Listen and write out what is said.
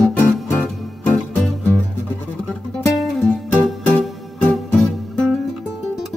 (no speech)